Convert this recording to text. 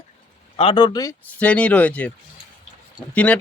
18টি শ্রেণী রয়েছে। তিনের।